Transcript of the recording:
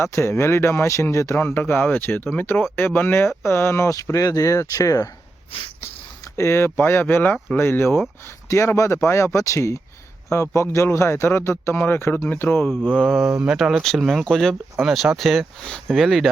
સાથે વેલિડામાઇસિન જે 3% આવે છે, તો મિત્રો, એ બંનેનો સ્પ્રે જે છે એ પાયા પહેલાં લઈ લેવો. ત્યારબાદ પાયા પછી પગજલું થાય તરત જ તમારે ખેડૂત મિત્રો મેટાલેક્સિલ મેન્કોજેબ અને સાથે વેલિડા.